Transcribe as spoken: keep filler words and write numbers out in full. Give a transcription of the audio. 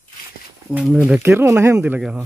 Ne kiro na hem di lagi ha.